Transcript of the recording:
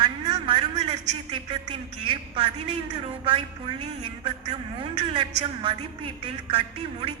அண்ணா மறுமலர்ச்சி திட்டத்தின் கீழ் 15 ரூபாய்.83 லட்சம் மதிப்பீட்டில் கட்டி முடிக்கப்பட்ட.